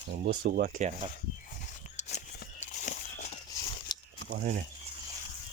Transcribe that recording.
บ่สุกว่าแข็งครับ ว่านี่เนี่ย